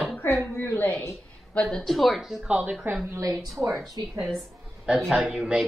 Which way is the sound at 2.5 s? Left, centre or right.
Right.